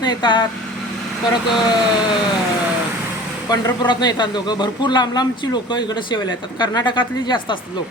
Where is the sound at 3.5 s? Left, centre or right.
Left.